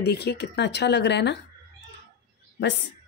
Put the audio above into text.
देखिए कितना अच्छा लग रहा है ना। बस।